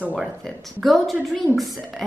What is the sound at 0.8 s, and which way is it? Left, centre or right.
Speech, centre.